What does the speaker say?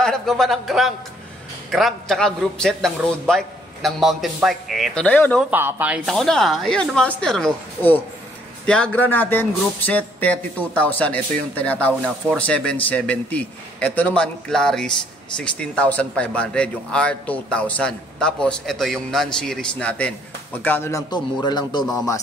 Hanap ka ba ng crank? Crank tsaka group set ng road bike, ng mountain bike. Eto na yun, oh. Papakita ko na. Ayun, master mo. Oh. Tiagra natin, group set, 32,000. Ito yung tinatawag na 4770. Ito naman, Claris, 16,500, yung R2000. Tapos, ito yung non-series natin. Magkano lang to? Mura lang to, mga master.